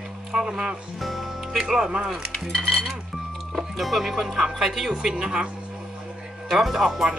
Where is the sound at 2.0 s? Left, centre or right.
Centre.